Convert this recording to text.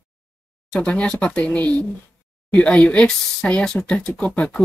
Contohnya seperti ini. UI UX saya sudah cukup bagus.